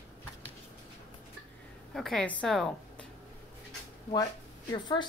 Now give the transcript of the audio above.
Okay, so what your first